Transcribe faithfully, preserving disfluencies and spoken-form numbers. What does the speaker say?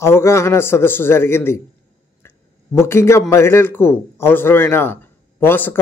అవగాహన సదస్సు జరిగింది. ముఖ్యంగా మహిళలకు అవసరమైన పోషక.